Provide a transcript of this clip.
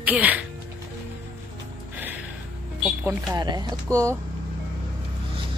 Popcorn खा रहा है। आपको।